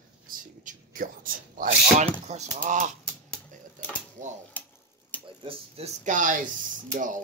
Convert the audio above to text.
Let's see what you got. Pylon Crusher. Whoa. Like this guy's no.